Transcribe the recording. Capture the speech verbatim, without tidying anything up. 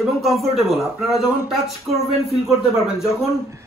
এবং কমফোর্টেবল। আপনারা যখন টাচ করবেন ফিল করতে পারবেন, যখন।